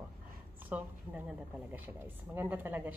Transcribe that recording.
So, maganda talaga siya, guys. Maganda talaga.